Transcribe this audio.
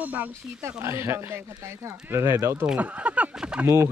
Bang si ta kam bang dai khat tai tha. Re re dau tuang mu.